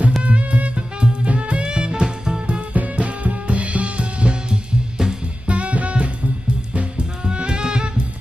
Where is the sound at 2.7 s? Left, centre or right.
Right.